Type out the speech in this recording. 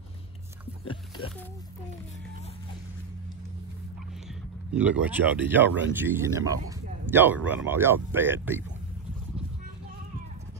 You look what y'all did. Y'all run Gigi and them off. Y'all run them off. Y'all bad people.